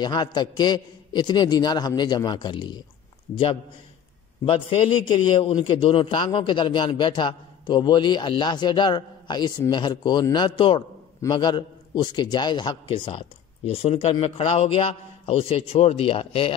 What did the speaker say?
यहाँ तक कि इतने दीनार हमने जमा कर लिए। जब बदफेली के लिए उनके दोनों टांगों के दरमियान बैठा तो वो बोली, अल्लाह से डर और इस मेहर को न तोड़ मगर उसके जायज़ हक के साथ। ये सुनकर मैं खड़ा हो गया और उसे छोड़ दिया। ए।